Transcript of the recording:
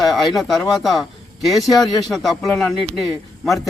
అయిన తర్వాత కేసీఆర్ చేసిన తప్పులను అన్నింటినీ మరి.